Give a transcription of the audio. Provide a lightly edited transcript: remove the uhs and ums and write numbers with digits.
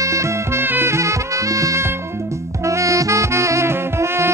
(no speech)